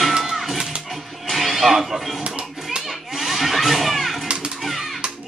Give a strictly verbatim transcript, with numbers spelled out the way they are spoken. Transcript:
Ah, fuck.